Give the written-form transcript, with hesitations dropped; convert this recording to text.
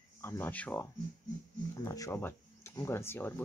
I'm not sure. I'm not sure, but I'm gonna see how it works.